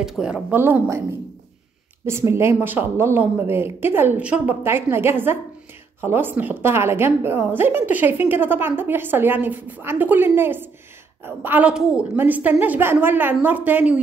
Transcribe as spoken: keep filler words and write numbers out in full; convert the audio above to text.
يا رب، اللهم امين. بسم الله ما شاء الله، اللهم بارك. كده الشوربة بتاعتنا جاهزة خلاص، نحطها على جنب. آه زي ما أنتم شايفين كده. طبعا ده بيحصل يعني عند كل الناس على طول، ما نستناش بقى نولع النار تاني.